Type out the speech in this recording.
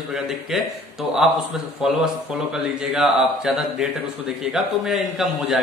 वगैरह देख के, तो आप उसमें फॉलो कर लीजिएगा, आप ज़्यादा देर तक उसको देखिएगा तो मेरा इनकम हो जाएगा।